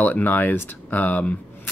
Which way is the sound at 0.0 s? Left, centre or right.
Left.